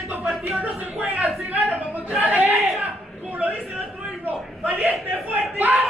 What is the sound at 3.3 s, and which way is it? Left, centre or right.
Speech, right.